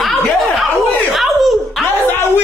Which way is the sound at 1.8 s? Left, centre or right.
Left.